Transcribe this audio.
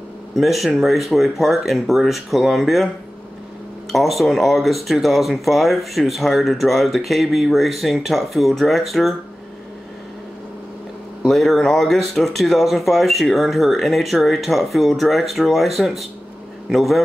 Mission Raceway Park in British Columbia. Also in August 2005, she was hired to drive the KB Racing Top Fuel Dragster. Later in August of 2005, she earned her NHRA Top Fuel Dragster license. November